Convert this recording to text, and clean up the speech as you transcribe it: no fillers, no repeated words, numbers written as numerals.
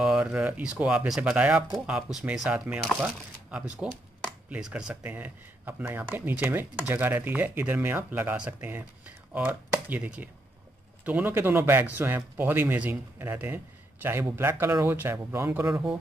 और इसको आप जैसे बताया आपको, आप उसमें साथ में आपका आप इसको प्लेस कर सकते हैं। अपना यहाँ पे नीचे में जगह रहती है, इधर में आप लगा सकते हैं। और ये देखिए दोनों के दोनों बैग्स जो हैं बहुत ही अमेजिंग रहते हैं, चाहे वो ब्लैक कलर हो चाहे वो ब्राउन कलर हो।